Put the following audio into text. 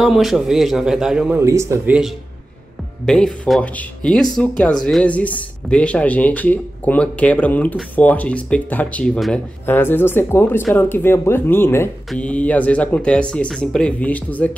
É uma mancha verde, na verdade é uma lista verde bem forte. Isso que às vezes deixa a gente com uma quebra muito forte de expectativa, né? Às vezes você compra esperando que venha burn-in, né? E às vezes acontece esses imprevistos aqui.